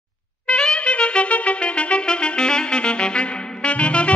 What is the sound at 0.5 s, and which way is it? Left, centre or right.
Music, left.